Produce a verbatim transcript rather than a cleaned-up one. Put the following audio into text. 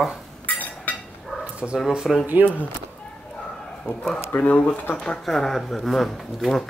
Tô fazendo meu franguinho. Opa, pernilongo aqui tá pra caralho, velho. Mano, deu uma